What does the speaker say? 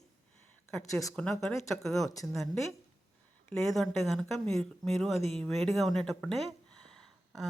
Cut చేసుకున్నా కానీ చక్కగా వచ్చిందండి. లేదంటే కనుక మీరు అది వేడిగా ఉండేటప్పుడే.